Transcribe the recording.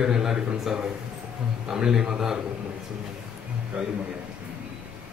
எல்லாம் டிஃப்ரென்ஸாக இருக்கும். தமிழ் நேமாக தான் இருக்கும் மேக்ஸிமம். கவிமொழி.